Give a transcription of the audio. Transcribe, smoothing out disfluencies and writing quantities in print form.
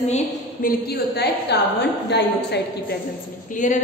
में मिल्की होता है कार्बन डाइऑक्साइड की प्रेजेंस में। क्लियर है?